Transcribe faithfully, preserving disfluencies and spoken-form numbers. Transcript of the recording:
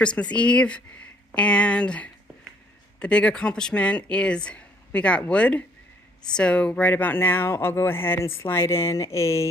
Christmas Eve, and the big accomplishment is we got wood. So right about now, I'll go ahead and slide in a